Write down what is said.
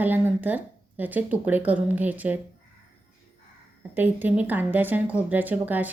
झाल्यानंतर याचे तुकडे करून घ्यायचे आहेत. आता इथे मी कांद्याचे आणि खोबऱ्याचे बघा असे.